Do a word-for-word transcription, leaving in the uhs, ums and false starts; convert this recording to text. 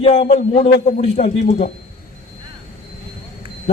செய்யாமல் மூணு வருஷம் முடிச்சிட்டான் திமுக.